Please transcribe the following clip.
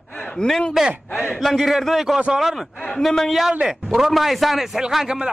Nin dheh lankireerdaday koosoolarna niman yaal dheh. Warwar ma haysaana isxilqaanka.